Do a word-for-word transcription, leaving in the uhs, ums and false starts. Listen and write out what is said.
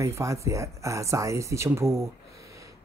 ฟฟ้าเสียสายสีชมพู